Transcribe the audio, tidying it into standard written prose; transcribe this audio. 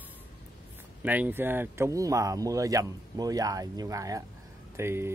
Nên trúng mà mưa dầm mưa dài nhiều ngày á thì.